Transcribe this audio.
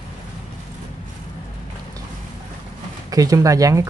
Khi chúng ta dán cái